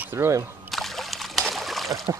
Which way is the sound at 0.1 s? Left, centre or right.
Right.